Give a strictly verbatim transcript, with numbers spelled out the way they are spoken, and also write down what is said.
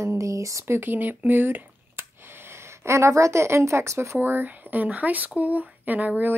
In the spooky mood. And I've read the Infects before in high school, and I really